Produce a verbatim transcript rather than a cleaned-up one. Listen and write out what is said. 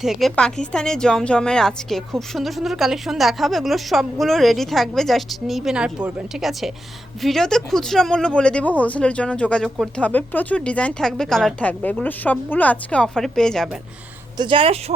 থেকে পাকিস্তানি জমজমের আজকে খুব সুন্দর সুন্দর কালেকশন দেখাবো। এগুলো সবগুলো রেডি থাকবে, জাস্ট নিবেন আর পরবেন, ঠিক আছে? ভিডিওতে খুচরা মূল্য বলে দেবো, হোলসেলের জন্য যোগাযোগ করতে হবে। প্রচুর ডিজাইন থাকবে, কালার থাকবে, এগুলো সবগুলো আজকে অফারে পেয়ে যাবেন। তো যারা।